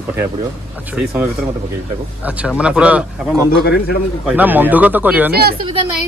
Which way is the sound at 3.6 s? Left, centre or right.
Left.